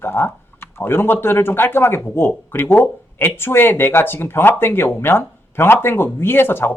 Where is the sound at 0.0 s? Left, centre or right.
Left.